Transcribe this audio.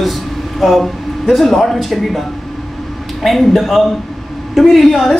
There's a lot which can be done. And to be really honest,